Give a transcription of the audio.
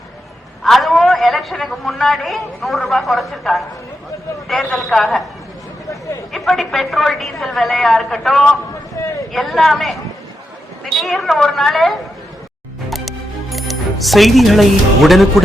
அதுவும் எலெக்ஷனுக்கு முன்னாடி 100 ரூபாய் குறைச்சிருக்காங்க தேர்தலுக்காக. இப்படி பெட்ரோல் டீசல் விலையா இருக்கட்டும், எல்லாமே திடீர்னு ஒரு நாள். செய்திகளை உடனுக்குடன்.